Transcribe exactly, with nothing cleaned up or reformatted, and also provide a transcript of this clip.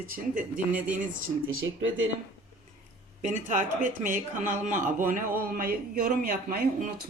İçin, dinlediğiniz için teşekkür ederim. Beni takip etmeyi, kanalıma abone olmayı, yorum yapmayı unutmayın.